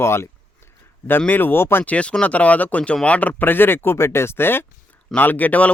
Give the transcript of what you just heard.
డమ్మీలు open చేసుకున్న తర్వాత కొంచెం వాటర్ ప్రెషర్ ఎక్కువ పెట్టేస్తే 4 గేటవాల.